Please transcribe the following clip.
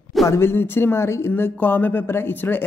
പതിവിൽ നിന്ന് ഇച്ചിരി മാറി ഇന്ന് ക്വാമെ പെപ്ര ഇച്ചിരി.